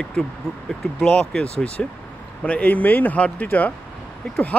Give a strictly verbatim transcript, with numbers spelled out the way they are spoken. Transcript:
একটু একটু ব্লকেজ হয়েছে, মানে এই মেইন হাড্ডিটা একটু।